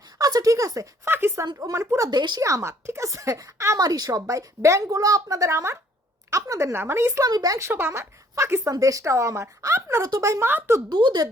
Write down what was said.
আচ্ছা ঠিক আছে, পাকিস্তান মানে পুরো দেশই আমার, ঠিক আছে, আমারই সব ভাই। ব্যাংকগুলো আপনাদের আমার, আপনাদের না মানে ইসলামী ব্যাংক সব আমার, পাকিস্তান দেশটাও আমার। আপনারা তো ভাই মাত্র দুধের।